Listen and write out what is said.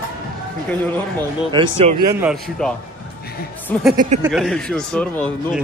Gan jau normāli Es jau vienmēr šitā. Gan jau šis normāli.